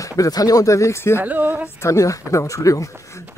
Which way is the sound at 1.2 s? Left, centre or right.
Right.